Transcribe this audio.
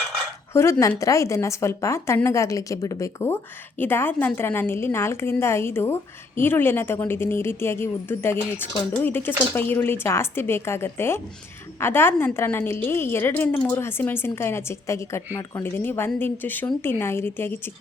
ಹುರಿದ ನಂತರ ಇದನ್ನು ಸ್ವಲ್ಪ ತಣ್ಣಗಾಗಲಿಕ್ಕೆ ಬಿಡಬೇಕು. ಇದಾದ ನಂತರ ನಾನಿಲ್ಲಿ 4ರಿಂದ 5 ಈರುಳ್ಳಿನ ತೊಗೊಂಡಿದ್ದೀನಿ. ಈ ರೀತಿಯಾಗಿ ಉದ್ದುದ್ದಾಗಿ ಹೆಚ್ಕೊಂಡು ಇದಕ್ಕೆ ಸ್ವಲ್ಪ ಈರುಳ್ಳಿ ಜಾಸ್ತಿ ಬೇಕಾಗತ್ತೆ. ಅದಾದ ನಂತರ ನಾನಿಲ್ಲಿ 2ರಿಂದ 3 ಹಸಿಮೆಣಸಿನ್ಕಾಯಿನ ಚಿಕ್ಕದಾಗಿ ಕಟ್ ಮಾಡ್ಕೊಂಡಿದ್ದೀನಿ. 1 ಇಂಚು ಶುಂಠಿನ ಈ ರೀತಿಯಾಗಿ ಚಿಕ್ಕ.